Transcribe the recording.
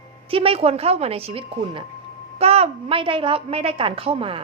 ที่ไม่ควรเข้ามาในชีวิตคุณน่ะ ก็ไม่ได้รับไม่ได้การเข้ามา